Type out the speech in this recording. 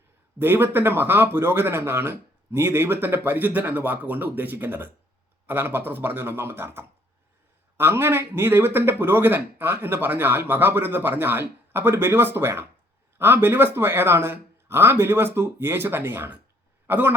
ദൈവത്തിന്റെ മഹാപുരോഹിതൻ എന്നാണ് നീ ദൈവത്തിന്റെ പരിശുദ്ധൻ എന്ന വാക്കുകൊണ്ട് ഉദ്ദേശിക്കുന്നത്. അതാണ് പത്രോസ് പറഞ്ഞ ഒന്നാമത്തെ അർത്ഥം. അങ്ങനെ നീ ദൈവത്തിന്റെ പുരോഹിതൻ എന്ന് പറഞ്ഞാൽ, മഹാപുരോഹിതൻ പറഞ്ഞാൽ, അപ്പോൾ ഒരു ബലിവസ്തു വേണം. ആ ബലിവസ്തു ഏതാണ്? ആ ബലിവസ്തു യേശു തന്നെയാണ്. അതുകൊണ്ട്.